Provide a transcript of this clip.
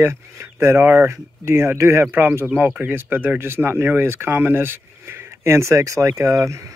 That are, you know, do have problems with mole crickets, but they're just not nearly as common as insects like